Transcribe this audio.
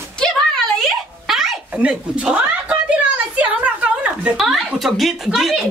के भऽ रहल है ई? आय नहीं कुछ। हां कथी रहल है से हमरा कहू ना। देख कुछ गीत गीत।